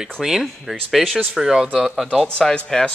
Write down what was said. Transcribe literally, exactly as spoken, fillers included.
Very clean, very spacious for your adult size passenger.